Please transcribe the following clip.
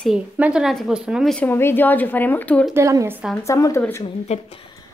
Sì, bentornati in questo nuovissimo video. Oggi faremo il tour della mia stanza molto velocemente.